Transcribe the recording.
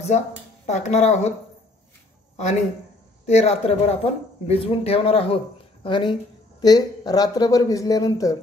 टाकणार आहोत आणि ते रात्रभर आपण भिजवून ठेवणार आहोत. आणि ते रात्रभर भिजल्यानंतर.